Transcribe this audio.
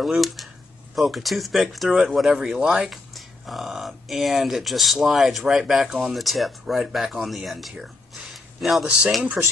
Loop, poke a toothpick through it, whatever you like, and it just slides right back on the tip, right back on the end here. Now the same procedure.